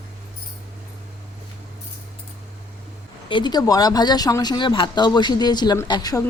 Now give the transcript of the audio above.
এদিকে বড়া ভাজার সঙ্গে সঙ্গে ভাতটাও বসিয়ে দিয়েছিলাম, একসঙ্গে।